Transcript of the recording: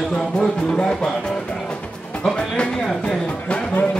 Ìjọba ojú rápàdà ọmọ ẹlẹ́ni àtẹ̀.